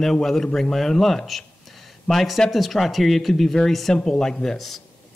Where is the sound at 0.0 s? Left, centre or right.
Centre.